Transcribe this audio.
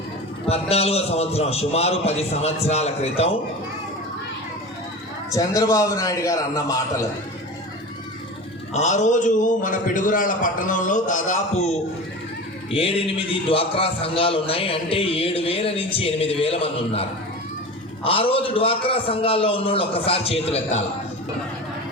14వ సంవత్సరం, సుమారు 10 సంవత్సరాల క్రితం చంద్రబాబు నాయుడు గారు అన్న మాటలు. ఆ రోజు మన పిడుగురాళ్ల పట్టణంలో దాదాపు 7-8 డ్వాక్రా సంఘాలు ఉన్నాయి. అంటే 7,000 నుంచి 8,000 మంది ఉన్నారు. ఆ రోజు డ్వాక్రా సంఘాల్లో ఉన్నోళ్ళు ఒక్కసారి చేతులు ఎత్తాలి.